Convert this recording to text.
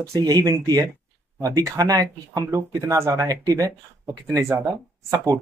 सबसे यही विनती है, दिखाना है कि हम लोग कितना ज़्यादा एक्टिव है और कितने ज़्यादा सपोर्ट।